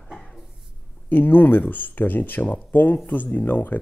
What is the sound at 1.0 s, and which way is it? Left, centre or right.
Speech, left.